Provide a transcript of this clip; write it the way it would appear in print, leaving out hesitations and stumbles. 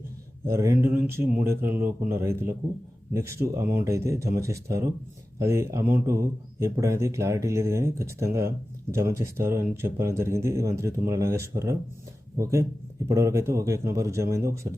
2 నుంచి 3 ఎకరాల లోపు ఉన్న రైతులకు నెక్స్ట్ అమౌంట్ అయితే జమ చేస్తారు. అది అమౌంట్ ఎప్పుడనేది క్లారిటీ లేదు, కానీ ఖచ్చితంగా జమ చేస్తారు అని చెప్పడం జరిగింది మంత్రి తుమ్మల నాగేశ్వరరావు. ఓకే, ఇప్పటివరకు అయితే ఒక ఎకరం వరకు జమ అయిందో ఒకసారి.